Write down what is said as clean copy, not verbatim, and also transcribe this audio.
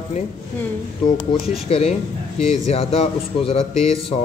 आपने तो कोशिश करें कि ज़्यादा उसको ज़रा तेज़।